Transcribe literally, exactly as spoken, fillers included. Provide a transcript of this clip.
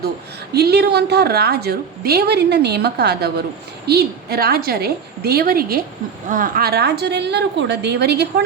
ಇಲ್ಲಿರುವಂತಹ ರಾಜರು ದೇವರಿಂದ ನೇಮಕ ಆದವರು. ಈ ರಾಜರೇ ದೇವರಿಗೆ, ಆ ರಾಜರೆಲ್ಲರೂ ಕೂಡ ದೇವರಿಗೆ ಹೊಣೆ.